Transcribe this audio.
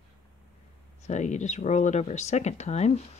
So you just roll it over a second time.